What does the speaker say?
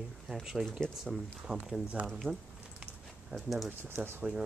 actually get some pumpkins out of them. I've never successfully grown.